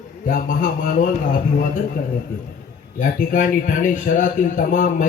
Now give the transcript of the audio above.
त्या महामानवांना अभिवादन करण्यात येते. या ठिकाणी ठाणे शहरातील तमाम.